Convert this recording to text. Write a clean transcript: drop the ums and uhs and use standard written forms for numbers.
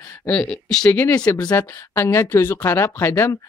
Ишлеген эсе бир зат, анга кёзю къарап, къайдам,